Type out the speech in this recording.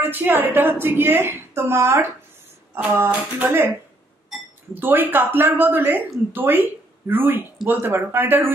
করেছি। আর এটা হচ্ছে গিয়ে তোমার কি বলে দই কাতলার বদলে দই রুই বলতে পারো, কারণ এটা রুই।